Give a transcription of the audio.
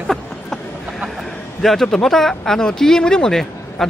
じゃあちょっとまた、TM でもね、